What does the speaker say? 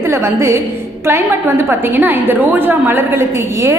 இதில் வந்து கிளைமேட் வந்து பார்த்தீங்கன்னா இந்த ரோஜா மலர்களுக்கு.